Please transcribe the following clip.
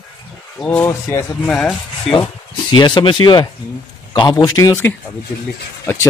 वो CSF में है, CO। CSF में CO है? कहाँ पोस्टिंग है उसकी? अभी दिल्ली। अच्छा।